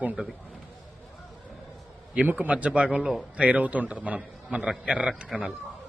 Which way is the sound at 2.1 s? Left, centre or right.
Right.